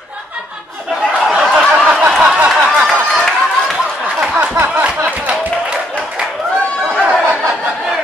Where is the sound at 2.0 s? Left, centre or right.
Centre.